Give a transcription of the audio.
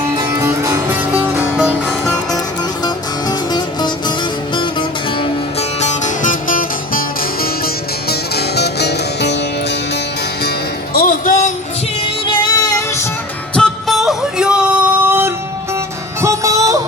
Odan kireç tutmuyor. Kumu.